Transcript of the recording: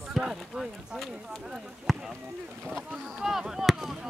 Sorry, băi.